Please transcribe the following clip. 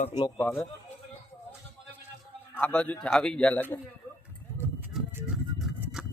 લોકો આવે. આ બાજુથી આવી ગયા લાગે.